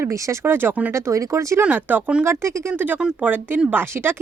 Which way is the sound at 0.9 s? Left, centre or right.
Right.